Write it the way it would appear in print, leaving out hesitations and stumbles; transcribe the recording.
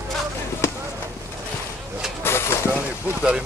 Kako se oni putari.